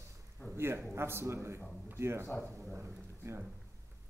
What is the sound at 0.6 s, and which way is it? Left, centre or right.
A man's voice, right.